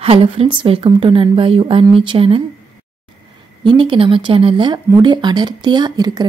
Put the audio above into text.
Hello friends, welcome to Nanba you and me channel. இன்றைக்கி நம்ம சேனலில் முடி அடர்த்தியாக இருக்கிற